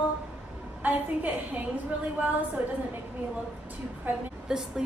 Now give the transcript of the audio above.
I think it hangs really well, so it doesn't make me look too pregnant. The sleeves